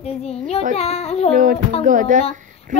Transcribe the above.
Losing your download. I'm gonna.